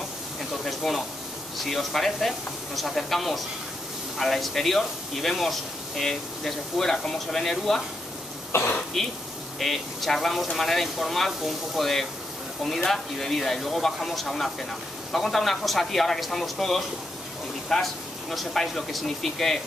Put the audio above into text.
Entonces, bueno, si os parece, nos acercamos al exterior y vemos desde fuera cómo se ve Nerua y charlamos de manera informal con un poco de comida y bebida y luego bajamos a una cena. Voy a contar una cosa aquí ahora que estamos todos, y quizás no sepáis lo que signifique.